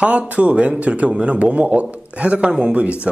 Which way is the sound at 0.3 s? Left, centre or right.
Right.